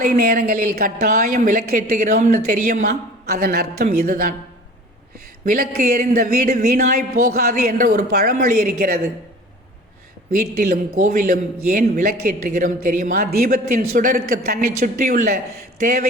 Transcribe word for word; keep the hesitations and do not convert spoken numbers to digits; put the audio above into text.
நேரங்களில் கட்டாயம் விளக்கேற்றுகிறோம்னு தெரியுமா? அதன் அர்த்தம் இதுதான். விளக்கு எரிந்த வீடு வீணாய் போகாது என்ற ஒரு பழமொழி இருக்கிறது. வீட்டிலும் கோவிலும் ஏன் விளக்கேற்றுகிறோம் தெரியுமா? தீபத்தின் சுடருக்கு தன்னை சுற்றியுள்ள தேவை.